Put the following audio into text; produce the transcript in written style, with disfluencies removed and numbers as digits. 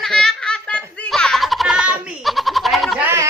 Nakakasap sila. Promise. Dahil dyan.